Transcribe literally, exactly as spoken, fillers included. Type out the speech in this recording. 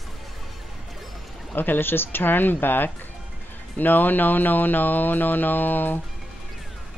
Okay, let's just turn back. No, no, no, no, no, no.